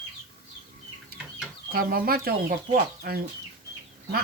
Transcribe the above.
เขามาส่งกับพวกอัน